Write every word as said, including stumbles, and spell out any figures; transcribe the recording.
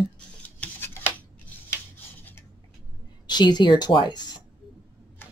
She's here twice.